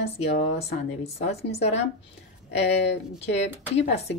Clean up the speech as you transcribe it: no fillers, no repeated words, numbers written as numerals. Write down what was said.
یا ساندویچ ساز می‌ذارم که دیگه بستگی.